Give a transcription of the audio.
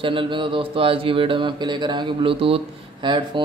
Channel में। तो दोस्तों आज की वीडियो में आपके लेकर आया हूँ कि ब्लूटूथ हेडफोन।